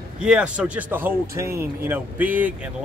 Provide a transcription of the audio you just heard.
Yeah, so just the whole team, you know, big and